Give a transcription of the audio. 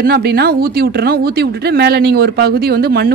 அப்படின்னா ஊற்றி விட்டுறணும். ஊற்றி விட்டுட்டு மேலே நீங்கள் ஒரு பகுதி வந்து மண்.